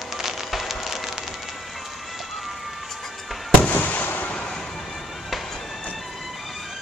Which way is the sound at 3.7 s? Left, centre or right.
Left.